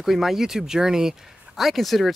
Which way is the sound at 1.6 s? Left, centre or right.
Centre.